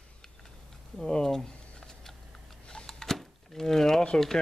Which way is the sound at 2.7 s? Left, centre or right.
Left.